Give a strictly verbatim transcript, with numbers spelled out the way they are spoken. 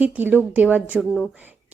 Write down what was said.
তিলক দেওয়ার জন্য।